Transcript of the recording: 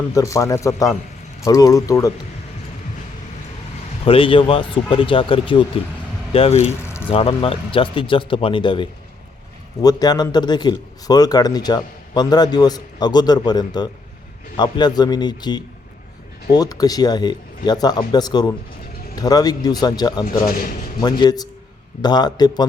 नंतर पाण्याचा ताण हळूहळू तोडत फळे जेव्हा सुपारीच्या आकाराची होतील त्यावेळी झाडांना जास्तीत जास्त पाणी द्यावे व त्यानंतर देखील फळ काढणीच्या 15 दिवस अगोदरपर्यंत आपल्या जमिनीची पोत कशी आहे याचा अभ्यास करून ठराविक दिवसांच्या अंतराने म्हणजेच 10 ते